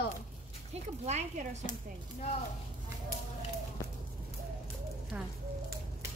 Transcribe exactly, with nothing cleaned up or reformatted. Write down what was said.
Take a blanket or something. No. I don't want. Huh.